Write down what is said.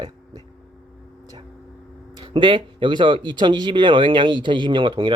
네. 자. 근데 여기서 2021년 언행량이 2020년과 동일하다.